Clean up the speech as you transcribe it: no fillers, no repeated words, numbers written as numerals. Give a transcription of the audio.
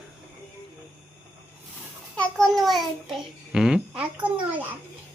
এখনো লাগবে। হুম। এখনো লাগবে।